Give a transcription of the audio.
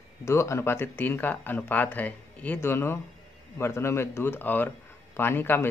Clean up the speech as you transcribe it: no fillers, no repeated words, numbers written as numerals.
2:3 का अनुपात है। ये दोनों बर्तनों में दूध और पानी का।